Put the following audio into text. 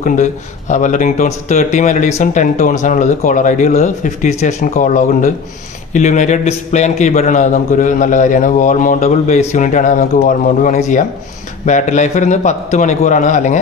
ഉണ്ട്. അതുപോലെ ring tones 30 മെലഡീസും 10 ടോൺസാണുള്ളത്. Collar ID ഉള്ളത് 50 station call log ഉണ്ട്. Illuminated display and keyboard ആണ്, അത് നമുക്കൊരു നല്ല കാര്യമാണ്. വാൾ mountable base unit ആണ്, നമുക്ക് വാൾ മൗണ്ട് വേണമെങ്കിൽ ചെയ്യാം. ബാറ്ററി ലൈഫ് വരുന്നത് 10 മണിക്കൂറാണ്, അല്ലെങ്കിൽ